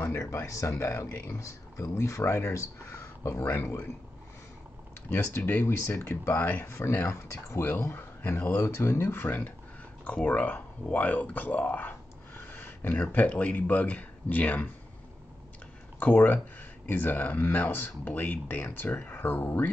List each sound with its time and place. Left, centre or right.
0.3 s speech: left
0.8 s speech: left
1.4 s speech: left
3.3 s speech: left
5.1 s speech: left
5.7 s speech: left
6.6 s speech: left
6.9 s speech: left
10.0 s speech: left
12.4 s a sound: left
13.1 s speech: left
16.0 s speech: left